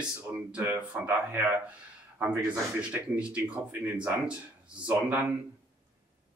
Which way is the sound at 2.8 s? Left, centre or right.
Centre.